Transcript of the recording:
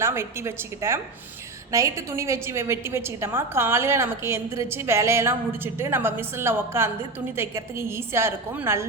வெட்டி வச்சுக்கிட்டேன். நைட்டு துணி வச்சு வெட்டி வச்சுக்கிட்டோமா காலையில் நமக்கு எந்திரிச்சு வேலையெல்லாம் முடிச்சுட்டு நம்ம மிஷினில் உக்காந்து துணி தைக்கிறதுக்கு ஈஸியாக இருக்கும்.